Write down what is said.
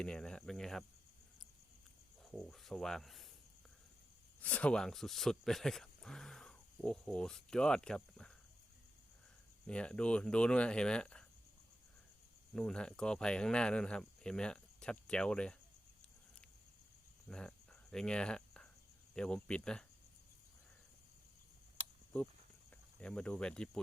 เนี่ยนะฮะเป็นไงครับ โอ้สว่าง สว่างสุดๆไปเลยครับ โอ้โหสุดยอดครับ เนี่ยดูดูนู่นฮะเห็นไหมฮะ นู่นฮะกอไผ่ข้างหน้านู่นครับ เห็นไหมฮะชัดแจ๋วเลย นะฮะเป็นไงฮะ เดี๋ยวผมปิดนะ ปุ๊บ เดี๋ยวมาดูแบบญี่ปุ่น